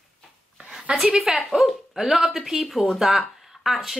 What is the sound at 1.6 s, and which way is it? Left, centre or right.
Speech, centre.